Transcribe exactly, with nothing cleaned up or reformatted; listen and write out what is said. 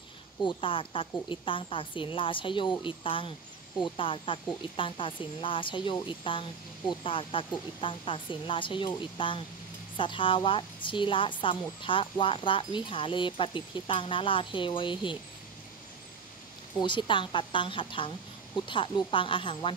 ปูตากตะกุอิตังตากสินราชโยอิตังปูตากตะกุอิตังตากสินราชโยอิตังปูตากตะกุอิตังตากสินราชโยอิตังสทาวชิระสมุททวรวิหาเรปฏิทิตังนาราเทเวหิ ปูชิตังปัตตังหัตถังพุทธรูปังอหังวัน